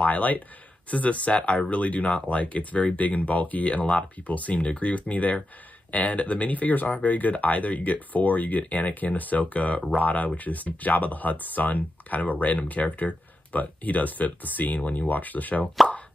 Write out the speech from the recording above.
Twilight. This is a set I really do not like. It's very big and bulky, and a lot of people seem to agree with me there. And the minifigures aren't very good either. You get four. You get Anakin, Ahsoka, Rotta, which is Jabba the Hutt's son, kind of a random character, but he does fit the scene when you watch the show.